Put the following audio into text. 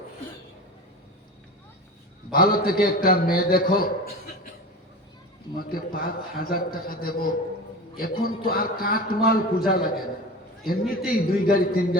ভালো থেকে একটা মেয়ে দেখো, তোমাকে 5000 টাকা দেব। এখন তো আর কাঠমাল পূজা লাগে না, এমনিতেই দুই গাড়ি তিন।